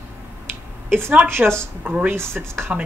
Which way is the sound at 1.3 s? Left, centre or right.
Right.